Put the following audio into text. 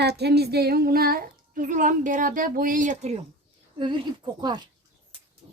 Temizliyorum. Buna tuzla beraber boyayı yatırıyorum. Öbür gibi kokar.